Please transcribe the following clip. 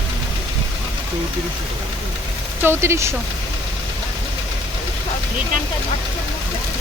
3400।